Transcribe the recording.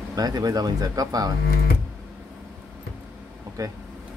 Đấy, thì bây giờ mình sẽ cấp vào này. Ok.